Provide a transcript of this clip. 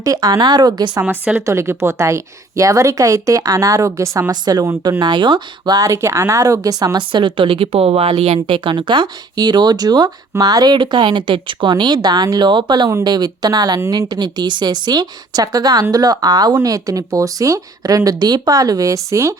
అనారోగ్య సమస్యలు తొలగిపోతాయి. ఎవరికైతే అనారోగ్య సమస్యలు ఉంటున్నాయో వారికి అనారోగ్య సమస్యలు తొలగిపోవాలి అంటే కనుక ఈరోజు మారేడుకాయని తెచ్చుకొని దాని లోపల ఉండే విత్తనాలన్నింటినీ తీసేసి చక్కగా అందులో ఆవు నేతిని పోసి 2 దీపాలు వేసి.